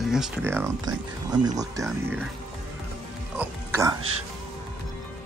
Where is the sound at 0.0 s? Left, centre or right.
Centre.